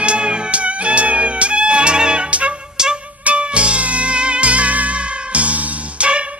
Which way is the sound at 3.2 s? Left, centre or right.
Right.